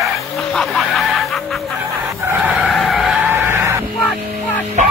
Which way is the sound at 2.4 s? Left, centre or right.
Centre.